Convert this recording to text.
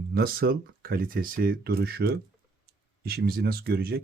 Nasıl kalitesi, duruşu, işimizi nasıl görecek?